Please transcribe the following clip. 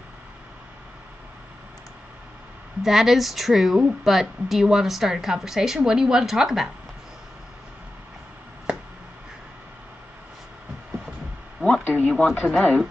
That is true, but do you want to start a conversation? What do you want to talk about? What do you want to know?